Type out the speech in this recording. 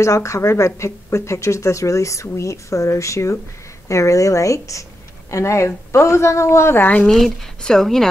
It's all covered with pictures of this really sweet photo shoot that I really liked. And I have bows on the wall that I made. So,